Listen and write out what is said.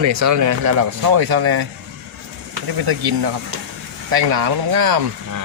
นี่ซะแล้วเนี่ยแล้วเราก็ซอยซะแล้วเนี่ย มันจะเป็นตะกินนะครับ แต่งหนามันงาม